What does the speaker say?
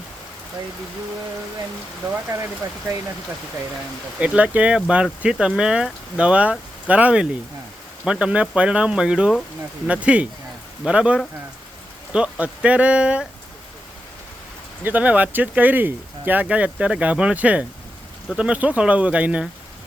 પછી બીજું એમ દવા કરેલી, પછી કઈ નથી, પછી કર્યા એમ પછી. એટલે કે બહારથી તમે દવા કરાવેલી, પણ તમને પરિણામ મળ્યું નથી. નથી. હા. બરાબર? હા. તો અત્યારે જે તમે વાતચીત કરી કે આ ગાય અત્યારે ગાભણ છે, તો તમે શું ખવડાવ્યું ગાયને?